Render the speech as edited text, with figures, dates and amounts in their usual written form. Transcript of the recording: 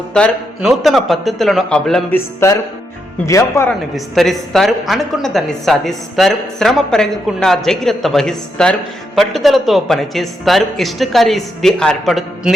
నూతన పద్ధతులను అవలంబిస్తారు. వ్యాపారాన్ని విస్తరిస్తారు. అనుకున్న దాన్ని సాధిస్తారు. శ్రమ పెరగకుండా జాగ్రత్త వహిస్తారు. పట్టుదలతో పనిచేస్తారు. ఇష్టకార్య సిద్ధి ఏర్పడుతుంది.